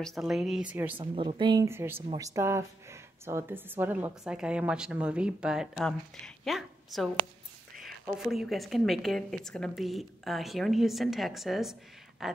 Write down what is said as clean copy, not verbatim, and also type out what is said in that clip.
Here's the ladies. Here's some little things. Here's some more stuff. So this is what it looks like. I am watching a movie, but yeah. So hopefully you guys can make it. It's going to be here in Houston, Texas at